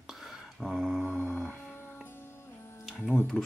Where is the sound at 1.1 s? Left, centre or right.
Left.